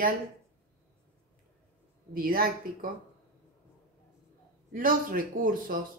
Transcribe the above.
Didáctico, los recursos.